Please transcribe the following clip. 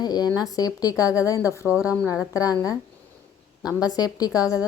ஏன்னா சேஃப்டிக்காக தான் இந்த ப்ரோக்ராம் நடத்துகிறாங்க. நம்ம சேஃப்டிக்காக தான்.